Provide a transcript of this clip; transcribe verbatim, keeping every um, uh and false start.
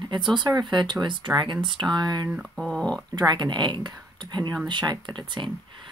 It's also referred to as dragonstone or dragon egg, depending on the shape that it's in.